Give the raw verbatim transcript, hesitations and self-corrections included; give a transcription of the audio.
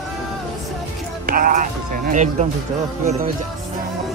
एकदम ठिक छ हो।